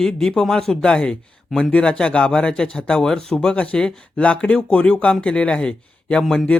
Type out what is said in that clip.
दीपमाळ सुद्धा आहे. मंदिराच्या गाभाऱ्याच्या छतावर सुबक असे लाकडी कोरीव काम केलेले आहे. या मंदिर.